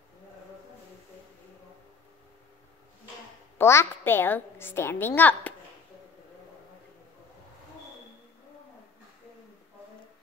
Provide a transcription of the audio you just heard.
Black bear standing up.